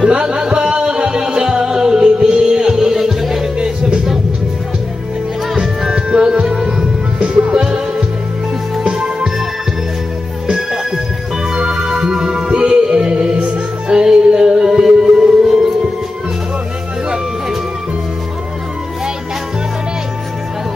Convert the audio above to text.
Magpahanggang libing. P.S. I love you.